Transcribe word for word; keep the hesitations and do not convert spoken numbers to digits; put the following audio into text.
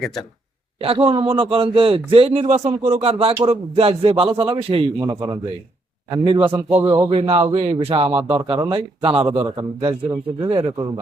চান? এখন মনে করেন যে যেই নির্বাচন করুক আর যা করুক, যে যে ভালো চালাবে সেই মনে করেন যে। আর নির্বাচন কবে হবে না হবে এই বিষয়ে আমার দরকারও নাই, জানারও দরকার নেই। দেশ যেরকম চলতেছে এরকম।